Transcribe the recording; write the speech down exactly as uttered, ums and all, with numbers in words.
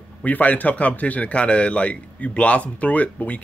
When you're fighting tough competition, it kind of like you blossom through it. But when you